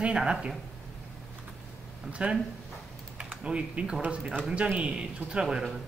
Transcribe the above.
자세히는 안 할게요. 아무튼 여기 링크 걸었습니다. 굉장히 좋더라고요, 여러분.